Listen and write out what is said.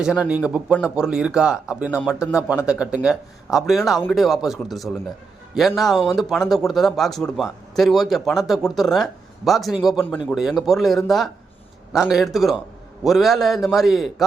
நீங்கள் புக் பண்ண பொருள் இருக்கா அப்படின்னா மட்டும்தான் பணத்தை கட்டுங்க. அப்படி இல்லைன்னா அவங்ககிட்டே வாபஸ் கொடுத்துட்டு சொல்லுங்கள். ஏன்னா அவன் வந்து பணத்தை கொடுத்தா தான் பாக்ஸ் கொடுப்பான். சரி ஓகே, பணத்தை கொடுத்துட்றேன், பாக்ஸ் நீங்கள் ஓப்பன் பண்ணி கொடு, எங்கள் பொருள் இருந்தால் நாங்கள் எடுத்துக்கிறோம். ஒருவேளை இந்த மாதிரி.